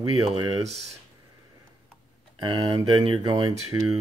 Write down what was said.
Wheel is. And then you're going to